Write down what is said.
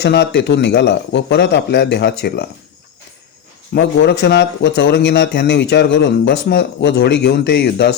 गोरक्षनाथ तेथून निघाला व परत आपल्या देहात शिरला. मग गोरक्षनाथ व चौरंगीनाथ यांनी विचार करून भस्म व झोडी घेऊन ते युद्धास.